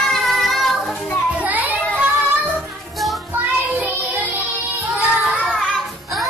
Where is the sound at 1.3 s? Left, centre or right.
Right.